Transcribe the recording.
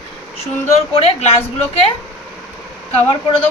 সুন্দর করে গ্লাসগুলোকে কভার করে দেবো।